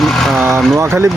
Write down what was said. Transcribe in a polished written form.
Noakhali.